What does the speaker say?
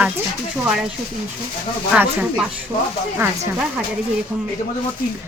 আচ্ছা। 200, 250, 300, 500। আচ্ছা। বা হাজারে যেরকম।